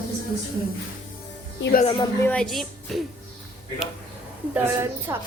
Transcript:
ही बघा, मम्मी माझी दळण साफ.